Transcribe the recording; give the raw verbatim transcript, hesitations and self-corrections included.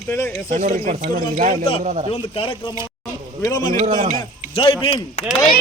ಅಂತೇಳಿ ಯಶಸ್ವಿಯಾಗಿ ನಡೆಸ್ಕೊಡು ಅಂತ ಹೇಳ್ತಾ ಈ ಒಂದು ಕಾರ್ಯಕ್ರಮ ವಿರಾಮ ನೀಡ್ತೇನೆ. ಜೈ ಭೀಮ್.